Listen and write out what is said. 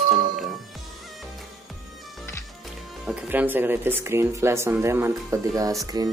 Okay friends, ఇక్కడైతే screen flash ఉంది. మనకి కొద్దిగా స్క్రీన్.